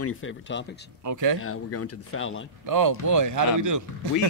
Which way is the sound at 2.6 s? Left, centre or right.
Right.